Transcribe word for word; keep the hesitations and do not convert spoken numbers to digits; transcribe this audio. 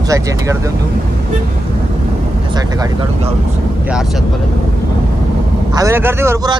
साईडच्या इंडिकेटर देऊन देऊ. त्या साईडला गाडी काढून घालून त्या आरशात परत. हवेला गर्दी भरपूर.